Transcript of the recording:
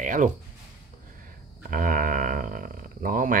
Luôn. Nó mang.